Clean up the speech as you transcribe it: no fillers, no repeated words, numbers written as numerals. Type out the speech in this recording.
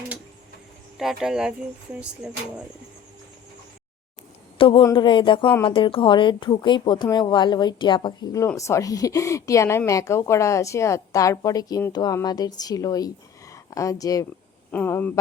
Tata, love you friends, love you all. তো বন্ধুরা, এই দেখো আমাদের ঘরে ঢুকেই প্রথমে ওয়াল ওই টিয়া পাখিগুলো, সরি টিয়া নয়, ম্যাকাও করা আছে। আর তারপরে কিন্তু আমাদের ছিল ওই যে।